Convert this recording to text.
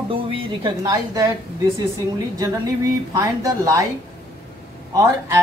Do we recognize that this is simile? Generally we find the like or.